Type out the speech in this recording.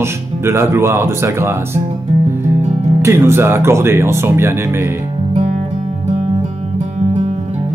De la gloire de sa grâce, qu'il nous a accordée en son bien-aimé.